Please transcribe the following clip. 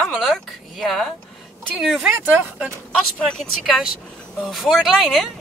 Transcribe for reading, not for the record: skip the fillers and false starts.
Namelijk, ja, 10:40 een afspraak in het ziekenhuis voor de kleine.